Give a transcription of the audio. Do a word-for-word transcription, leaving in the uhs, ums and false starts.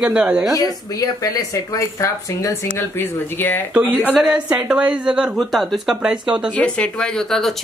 के अंदर आ जाएगा सर। यस भैया, पहले सेट वाइज था, अब single single piece बच गया है। अब तो ये अगर इसको ये सेट वाइज अगर होता तो इसका प्राइस क्या होता सर? ये सेट वाइज होता तो।